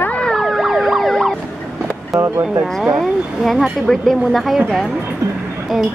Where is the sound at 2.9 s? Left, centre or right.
Centre.